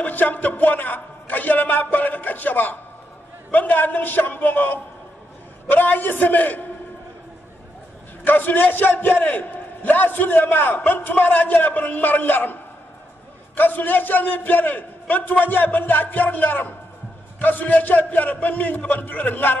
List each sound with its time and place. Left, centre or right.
0.0 s a man's voice: left
8.2 s a man's voice: left
13.6 s a man's voice: left